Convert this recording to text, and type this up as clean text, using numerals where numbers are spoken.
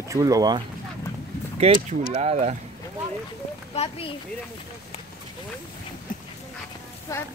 Chulo va. Qué chulada. Papi.